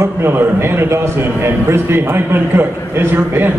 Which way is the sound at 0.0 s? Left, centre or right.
Right.